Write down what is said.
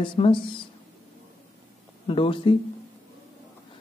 Latissimus dorsi.